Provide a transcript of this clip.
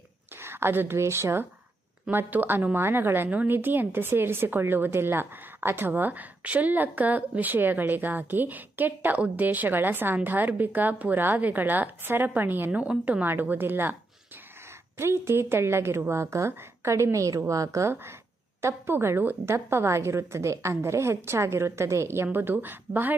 ಅದು ದ್ವೇಷ ಮತ್ತು ಅನುಮಾನಗಳನ್ನು ನಿಧಿಯಂತೆ ಸೇರಿಸಿಕೊಳ್ಳುವುದಿಲ್ಲ ಅಥವಾ ಕ್ಷುಲ್ಲಕ ವಿಷಯಗಳಿಗಾಗಿ ಕೆಟ್ಟ ಉದ್ದೇಶಗಳ ಸಾಂದರ್ಭಿಕ ಪುರಾವೆಗಳ ಸರಪಣಿಯನ್ನು ಉಂಟುಮಾಡುವುದಿಲ್ಲ. ಪ್ರೀತಿ ತೆಳ್ಳಗಿರುವಾಗ, ಕಡಿಮೆ ಇರುವಾಗ ತಪ್ಪುಗಳು ದಪ್ಪವಾಗಿರುತ್ತದೆ, ಅಂದರೆ ಹೆಚ್ಚಾಗಿರುತ್ತದೆ ಎಂಬುದು ಬಹಳ.